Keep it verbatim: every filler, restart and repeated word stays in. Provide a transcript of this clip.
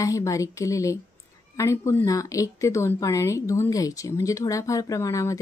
आहे बारीक केलेले आणि पुन्हा एक ते दोन पाण्याने धुवून घ्यायचे, म्हणजे थोड्याफार प्रमाणामध्ये.